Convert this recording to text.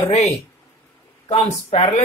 Ray comes parallel.